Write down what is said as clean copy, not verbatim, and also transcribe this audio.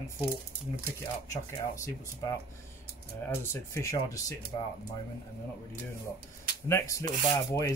Thought I'm going to pick it up, chuck it out, see what's about. As I said, fish are just sitting about at the moment and they're not really doing a lot. The next little bad boy.